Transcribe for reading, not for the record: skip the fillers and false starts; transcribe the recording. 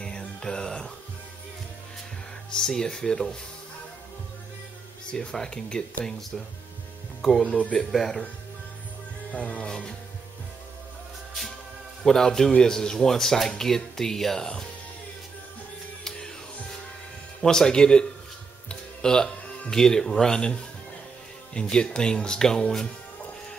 And see if I can get things to go a little bit better. What I'll do is once I get it up, get it running, and get things going,